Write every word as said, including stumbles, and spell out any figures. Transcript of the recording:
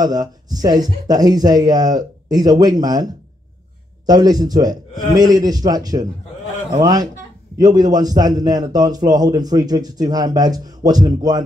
Other says that he's a uh, he's a wingman, don't listen to it. It's merely a distraction. All right? You'll be the one standing there on the dance floor holding three drinks and two handbags, watching them grind.